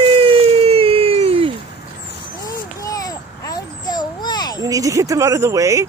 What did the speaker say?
You need to get them out of the way?